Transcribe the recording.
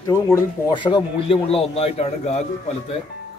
ഏറ്റവും കൂടുതൽ പോഷക മൂല്യമുള്ള ഒന്നായിട്ടാണ് ഗാഗ് ഫലത്തെ.